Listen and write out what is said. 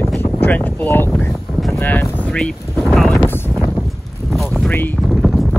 Trench block, and then 3 pallets or 3.